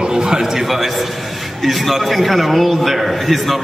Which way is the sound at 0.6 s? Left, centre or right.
Centre.